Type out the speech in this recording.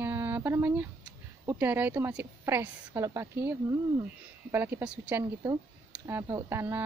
Apa namanya? Udara itu masih fresh kalau pagi, apalagi pas hujan gitu, bau tanah.